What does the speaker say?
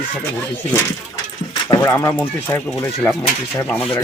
সাথে ভর্তি ছিল। তারপর আমরা মন্ত্রী সাহেবকে বলেছিলাম, মন্ত্রী সাহেব আমাদের।